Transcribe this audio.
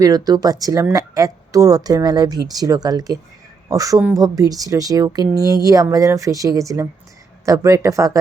বেরোতেও পারছিলাম না, এত রথের মেলায় ভিড় ছিল কালকে, অসম্ভব ভিড় ছিল। সে ওকে নিয়ে গিয়ে আমরা যেন ফেঁসে গেছিলাম। তারপরে একটা ফাঁকা।